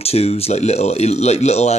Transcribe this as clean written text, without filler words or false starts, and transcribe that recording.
2s, like little.